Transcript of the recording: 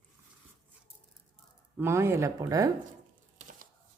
மா இலை போட.